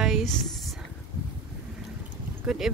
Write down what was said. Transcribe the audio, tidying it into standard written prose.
Guys. Good.